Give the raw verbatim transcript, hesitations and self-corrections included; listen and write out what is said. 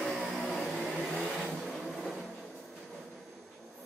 (no speech)